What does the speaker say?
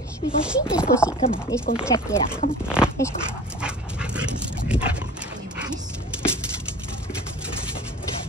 We go see? Let's go see. Come on, let's go check it out. Come on, let's go. This.